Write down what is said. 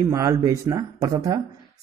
माल बेचना पड़ता था।